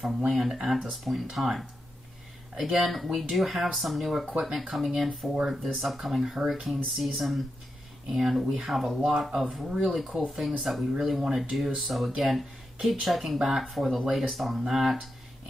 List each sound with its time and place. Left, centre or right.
0.3 s speech: centre
5.3 s speech: centre
5.6 s speech: centre
8.1 s speech: centre
9.7 s speech: centre
9.9 s speech: centre